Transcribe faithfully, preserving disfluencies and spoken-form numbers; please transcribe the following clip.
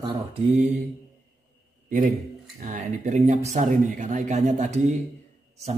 Taruh di piring. Nah, ini piringnya besar ini karena ikannya tadi sangat.